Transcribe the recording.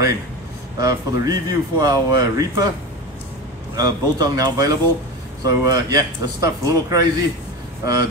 Rain. For the review for our Reaper, Biltong now available. So yeah, this stuff a little crazy.